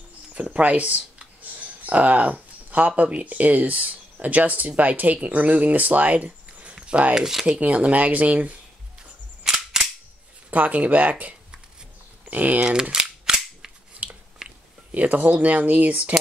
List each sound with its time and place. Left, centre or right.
0.3 s a sound: right
3.0 s speech: right
6.7 s a sound: right
7.2 s rub: centre
7.6 s speech: right
9.4 s cap gun: centre
10.5 s speech: right
12.9 s cap gun: centre
14.0 s chewing: right
14.9 s speech: right